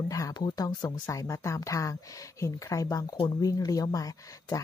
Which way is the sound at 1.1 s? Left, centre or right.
Left.